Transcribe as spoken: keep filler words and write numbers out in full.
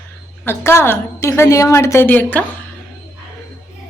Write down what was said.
ಅಕ್ಕ, ಟಿಫನ್ ಏನು ಮಾಡ್ತಾ ಇದೀಯ ಅಕ್ಕ?